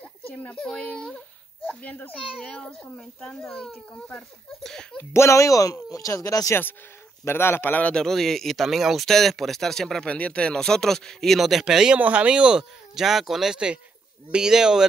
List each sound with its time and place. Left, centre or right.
0.0 s a sound: left
1.7 s a child's voice: left
2.1 s a child's voice: centre
5.1 s speech: left
5.9 s speech: left
7.2 s speech: left
7.9 s speech: centre
10.0 s speech: left; by 11.6 s centre
11.6 s speech: centre
12.0 s speech: right
12.9 s speech: centre